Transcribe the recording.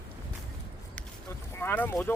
조그마한 모종.